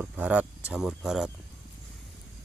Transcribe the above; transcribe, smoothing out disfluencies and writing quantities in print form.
Barat, jamur barat.